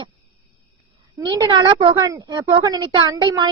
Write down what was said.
நீண்ட நாளா போக நினைத்த அண்டை.